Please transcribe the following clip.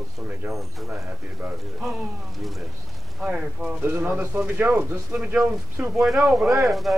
Slimmy Jones. They're not happy about it either. You missed. There's another Slimmy Jones. There's Slimmy Jones 2.0 over there.